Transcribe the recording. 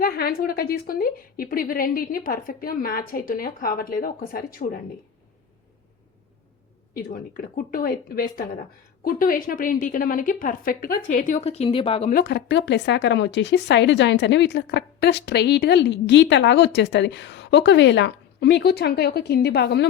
Hands కూడా cut చేసుకుంది. ఇప్పుడు ఇవి రెండింటిని పర్ఫెక్ట్గా మ్యాచ్ అవుతున్నాయో కావట్లేదో ఒక్కసారి చూడండి. ఇదిగోండి, ఇక్కడ కుట్టు వేస్తాం కదా, కుట్టు వేసినప్పుడు ఏంటి, ఇక్కడ మనకి పర్ఫెక్ట్గా చేతి యొక్క కింది భాగంలో కరెక్ట్గా ప్లస్ ఆకారం వచ్చేసి సైడ్ జాయింట్స్ అనేవి ఇట్లా కరెక్ట్గా స్ట్రైట్గా గీతలాగా వచ్చేస్తుంది. ఒకవేళ మీకు చంక యొక్క కింది భాగంలో